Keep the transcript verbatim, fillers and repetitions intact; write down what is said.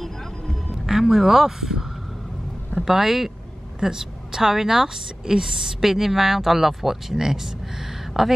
And we're off. The boat that's towing us is spinning round. I love watching this. I think.